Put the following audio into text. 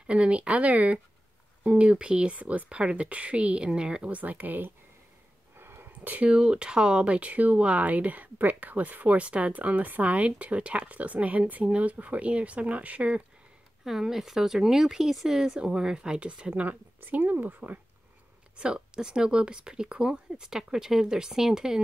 And then the other new piece was part of the tree in there. It was like a 2 tall by 2 wide brick with 4 studs on the side to attach those. And I hadn't seen those before either, so I'm not sure if those are new pieces or if I just had not seen them before. So the Snowglobe is pretty cool. It's decorative. There's Santa in